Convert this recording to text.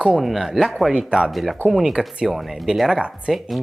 con la qualità della comunicazione delle ragazze in